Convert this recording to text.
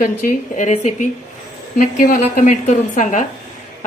चिकनची रेसिपी नक्की मला कमेंट करून सांगा.